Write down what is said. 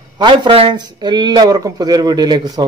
Hi friends, എല്ലാവർക്കും പുതിയൊരു വീഡിയോയിലേക്ക് സ്വാഗതം.